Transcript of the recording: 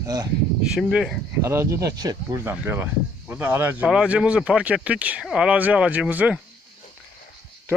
Şimdi Aracı da çek buradan böyle. Bu da aracımız. Aracımızı park ettik. Arazi aracımızı.